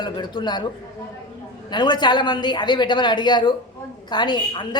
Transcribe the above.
పెడుతున్నారు. నన్ను కూడా చాలామంది అవే పెట్టమని అడిగారు. కానీ అందరు.